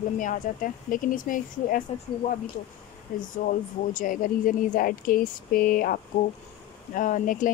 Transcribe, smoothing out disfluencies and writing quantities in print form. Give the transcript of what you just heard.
में आ जाता है, लेकिन इसमें इशू ऐसा हुआ अभी तो रिजॉल्व हो जाएगा। Reason is that कि इस पर आपको नेकलाइन।